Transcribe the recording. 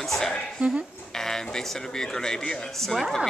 Instead. And they said it'd be a good idea. So they put me